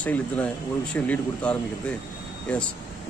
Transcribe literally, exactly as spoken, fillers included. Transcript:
Style இதுதானே, ஒரு விஷயம் லீடு கொடுத்து ஆரம்பிக்கிறது. எஸ்.